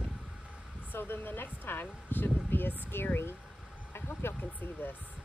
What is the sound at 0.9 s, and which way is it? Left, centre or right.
Speech, left.